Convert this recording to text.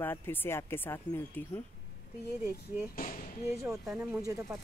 बाद फिर से आपके साथ मिलती हूँ। तो ये देखिए, ये जो होता है ना, मुझे तो पता।